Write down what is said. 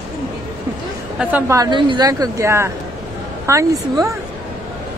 Hasan, parfüm güzel kokuyor ha. Hangisi bu?